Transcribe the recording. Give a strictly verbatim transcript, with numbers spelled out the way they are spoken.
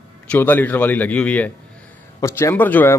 चौदह लीटर वाली लगी हुई है। और चैम्बर जो है।